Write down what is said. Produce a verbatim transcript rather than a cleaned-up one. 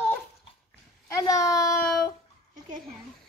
Hello. Look at him.